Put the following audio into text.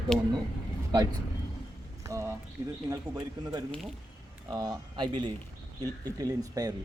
വന്നു കാഴ്ച. ഇത് നിങ്ങൾക്ക് ഉപകരിക്കുന്നു കരുതുന്നു. I believe it will inspire you.